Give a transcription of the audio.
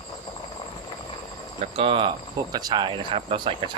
แล้วก็พวกกระชายนะครับ เราใส่กระชาย